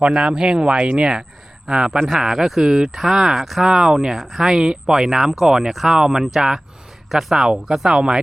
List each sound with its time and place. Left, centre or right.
0.0 s speech: right
4.2 s speech: centre
4.4 s speech: centre
6.0 s speech: centre